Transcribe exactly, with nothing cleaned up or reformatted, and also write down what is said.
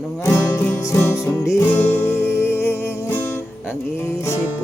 Anong aking susundin? Ang isip.